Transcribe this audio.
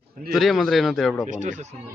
ತುರಿಯಂ ಅಂದ್ರೆ ಏನು ಅಂತ ಹೇಳ್ಬಿಡಪ್ಪ.